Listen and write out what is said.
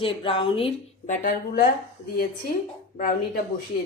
যে ব্রাউনির ব্যাটারগুলা দিয়েছি, ব্রাউনিটা বসিয়ে।